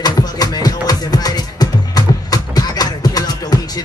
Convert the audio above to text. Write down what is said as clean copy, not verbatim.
And fuck it, man, no one's invited. I gotta kill off the weak shit.